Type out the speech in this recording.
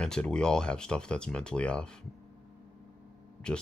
Granted, we all have stuff that's mentally off. Just